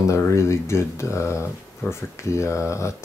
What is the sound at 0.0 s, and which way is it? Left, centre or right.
Speech, left.